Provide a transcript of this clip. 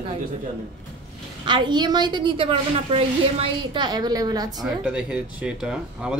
আর EMI তে নিতে পারবেন আপনারা, ইএমআইটা অ্যাভেলেবেল আছে। আরেকটা দেখে দিচ্ছি, এটা আমাদের।